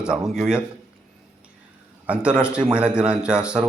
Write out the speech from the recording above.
जाणून घेऊयात. आंतरराष्ट्रीय महिला दिनाच्या सर्व.